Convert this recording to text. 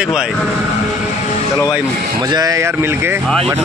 भाई चलो भाई, मज़ा आया यार मिलके। मतलब।